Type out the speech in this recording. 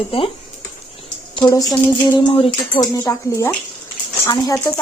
ते थोडंसं मी जिरी मोहरीची फोडणी टाकली या आणि ह्यातच.